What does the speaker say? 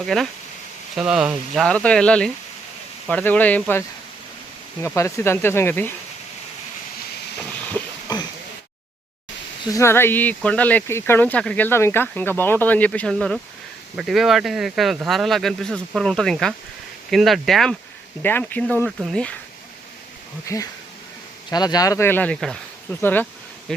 ఓకేనా, చాలా జాగ్రత్తగా వెళ్ళాలి. పడితే కూడా ఏం ఇంకా పరిస్థితి అంతే సంగతి. చూస్తున్నారా, ఈ కొండలు ఎక్కి ఇక్కడ నుంచి అక్కడికి వెళ్దాం, ఇంకా ఇంకా బాగుంటుందని చెప్పేసి అంటున్నారు. బట్ ఇవే వాటి ఇక్కడ ధారలా కనిపిస్తే సూపర్గా ఉంటుంది. ఇంకా కింద డ్యామ్ కింద ఉన్నట్టుంది. ఓకే, చాలా జాగ్రత్తగా వెళ్ళాలి ఇక్కడ. చూస్తున్నారుగా.